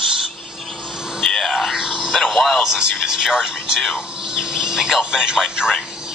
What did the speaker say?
Yeah, been a while since you discharged me, too. Think I'll finish my drink.